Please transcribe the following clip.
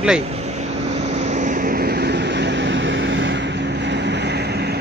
Khublei.